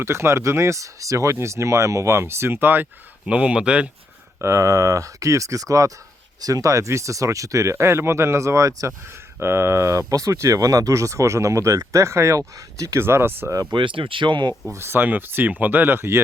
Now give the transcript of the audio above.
Технар Денис. Сьогодні знімаємо вам Сінтай, нову модель, київський склад. Сінтай 244L модель називається. По суті, вона дуже схожа на модель THL, тільки зараз поясню, в чому саме в цих моделях є.